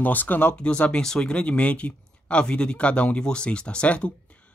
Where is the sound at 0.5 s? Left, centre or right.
Centre.